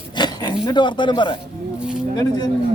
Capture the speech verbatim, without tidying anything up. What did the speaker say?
എന്നിട്ട് വർത്താനം പറ. എന്നിട്ട്.